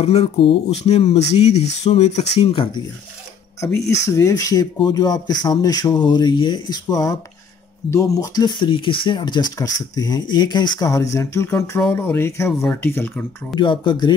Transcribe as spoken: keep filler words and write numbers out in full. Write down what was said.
Corner को उसने मज़ीद हिस्सों में तकसीम कर दिया। अभी इस वेव शेप को जो आपके सामने शो हो रही है, इसको आप दो मुख्तलिफ तरीके से एडजस्ट कर सकते हैं। एक है इसका हॉरिजॉन्टल कंट्रोल और एक है वर्टिकल कंट्रोल। जो आपका ग्रे।